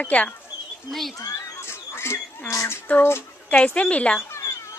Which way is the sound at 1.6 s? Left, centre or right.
Left.